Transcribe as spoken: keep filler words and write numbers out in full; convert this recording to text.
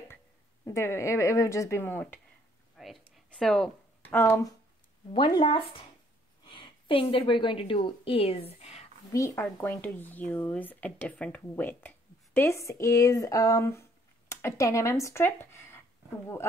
There, it, it will just be moot. All right. So, um, one last thing that we're going to do is we are going to use a different width. This is um, a ten millimeter strip.